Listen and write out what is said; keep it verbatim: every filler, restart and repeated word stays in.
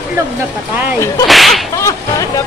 Itlog na patay.